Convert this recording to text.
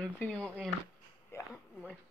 Video, and yeah, my.